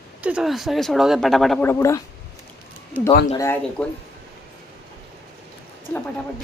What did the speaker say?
ते तर सगळे सोडवते पटापटा पुढं पुढं. दोन धडे आहेत एकूण. चला पटापट.